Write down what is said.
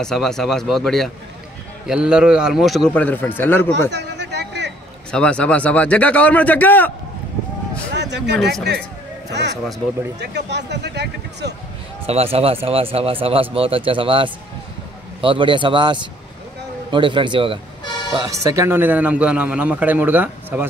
ಸಬಾ ಸಬಾಸ್, ಬಹುತ್ ಬಡಿಯಾ. ಎಲ್ಲರೂ ಆಲ್ಮೋಸ್ಟ್ ಗ್ರೂಪಲ್ಲಿ ಇದ್ದಾರೆ ಫ್ರೆಂಡ್ಸ್, ಎಲ್ಲರೂ ಗ್ರೂಪಲ್ಲಿ. ಸಬಾ ಸಬಾ ಸಬಾ, ಜಗ್ಗ ಕವರ್ ಮಾಡಿ ಜಗ್ಗ. ಸಬಾ ಸಬಾಸ್, ಬಹುತ್ ಬಡಿಯಾ. ಸಬಾ ಸಬಾ ಸಬಾ ಸಬಾ ಸಬಾಸ್, ಬಹುತ್ ಅಚ್ಚ ಸಬಾಸ್, ಬಹುತ್ ಬಡಿಯಾ ಸಬಾಸ್. ನೋಡಿ ಫ್ರೆಂಡ್ಸ್, ಇವಾಗ ಸೆಕೆಂಡ್ ಒನ್ ಇದ್ದಾನೆ ನಮ್ಮ ಕಡೆ ಹುಡುಗ. ಸಬಾಸ್.